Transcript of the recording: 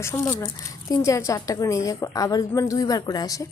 সম্ভব না, 3-4 4টা করে নিয়ে যায়, আবার মানে দুইবার করে আসে।